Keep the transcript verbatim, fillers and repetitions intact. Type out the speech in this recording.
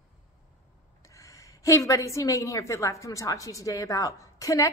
Hey everybody, it's me Megan here at FitLife, coming to talk to you today about connecting.